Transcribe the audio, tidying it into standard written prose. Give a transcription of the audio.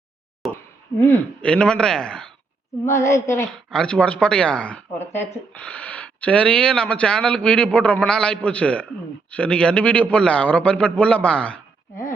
ம். என்ன பண்ணுற? சும்மா தான் இருக்கிறேன். அரிசி உடச்சு போட்டியா? உடச்சாச்சு. சரி, நம்ம சேனலுக்கு வீடியோ போட்டு ரொம்ப நாள் ஆகிப்போச்சு. சரி, நீங்கள் என்ன வீடியோ போடல? ஒரு பரிப்பாட்டு போடலாமா? ஆ.